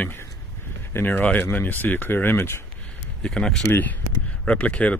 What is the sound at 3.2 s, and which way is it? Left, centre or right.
Speech, centre.